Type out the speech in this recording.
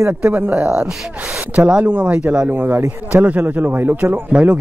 रखते बन रहा यार। चला लूंगा भाई, चला लूंगा गाड़ी। चलो चलो चलो भाई लोग, चलो भाई लोग।